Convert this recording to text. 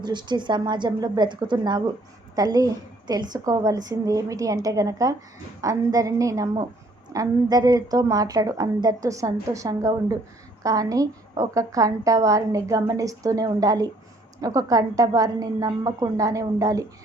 దృష్టి సమాజంలో బ్రతుకుతున్నావు. తల్లి, తెలుసుకోవలసింది ఏమిటి అంటే గనక అందరినీ నమ్ము, అందరితో మాట్లాడు, అందరితో సంతోషంగా ఉండు. కానీ ఒక కంట వారిని గమనిస్తూనే ఉండాలి. ఒక కంట వారిని నమ్మకుండానే ఉండాలి.